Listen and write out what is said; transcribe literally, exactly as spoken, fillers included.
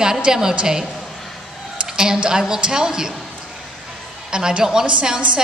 Got a demo tape, and I will tell you, and I don't want to sound